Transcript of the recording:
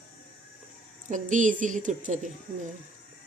अगदी इझिली तुटतं ते.